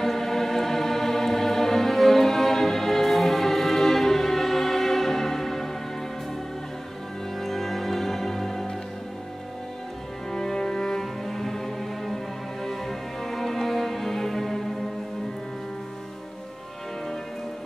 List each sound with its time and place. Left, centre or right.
0.0 s music: centre
7.3 s music: centre
10.3 s cello: centre
12.6 s music: centre